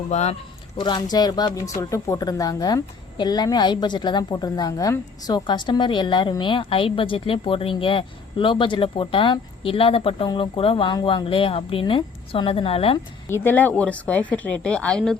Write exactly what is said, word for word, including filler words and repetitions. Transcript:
ரூபா, ஒரு அஞ்சாயிரம் ரூபாய் அப்படின்னு சொல்லிட்டு போட்டிருந்தாங்க. எல்லாமே ஹை பட்ஜெட்டில் தான் போட்டிருந்தாங்க. ஸோ கஸ்டமர் எல்லாருமே ஹை பட்ஜெட்லேயே போடுறீங்க, லோ பட்ஜெட்டில் போட்டால் இல்லாதப்பட்டவங்களும் கூட வாங்குவாங்களே அப்படின்னு சொன்னதுனால இதில் ஒரு square feet rate ஐநூற்றி.